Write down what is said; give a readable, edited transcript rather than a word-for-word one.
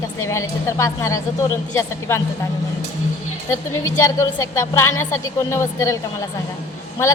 कसल्या व्हायला तर 5 नारळाचं तोरण तिच्यासाठी बांधतो आम्ही म्हणून. तर तुम्ही विचार करू शकता, प्राण्यासाठी कोण नवस करेल का मला सांगा. मला.